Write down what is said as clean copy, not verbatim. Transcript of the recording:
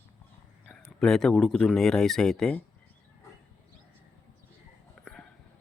ఇప్పుడైతే ఉడుకుతున్నాయి రైస్ అయితే.